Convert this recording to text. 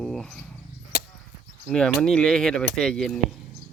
เนื้อมันนี่เละเฮ็ดเอาไปแช่เย็นนี่